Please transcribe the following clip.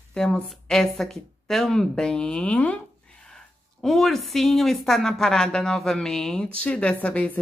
Temos essa aqui também. O ursinho está na parada novamente, dessa vez.